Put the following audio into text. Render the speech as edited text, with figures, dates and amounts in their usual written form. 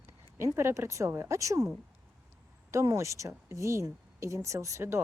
Він перепрацьовує. А чому? Тому що він, і він це усвідомив.